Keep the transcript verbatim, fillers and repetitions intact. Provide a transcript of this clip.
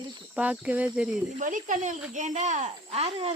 பார்க்கவே தெரியுது. வெளிக்கண்ணுகள் இருக்கேன்டா ஆறு.